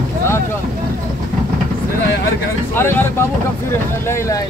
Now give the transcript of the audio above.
Saaka. Arag, arag baabuurkan fiiri, laa ilaaha.